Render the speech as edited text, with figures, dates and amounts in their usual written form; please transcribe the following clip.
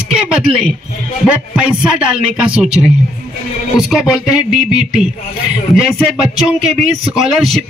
के बदले वो पैसा डालने का सोच रहे हैं, उसको बोलते हैं डीबीटी। जैसे बच्चों के भी स्कॉलरशिप।